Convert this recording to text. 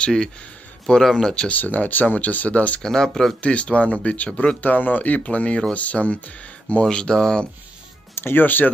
Poravnat će se, znači samo će se daska napraviti, stvarno bit će brutalno i planirao sam možda još jedan.